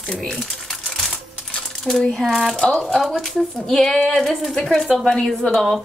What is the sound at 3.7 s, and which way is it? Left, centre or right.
A woman's voice, centre.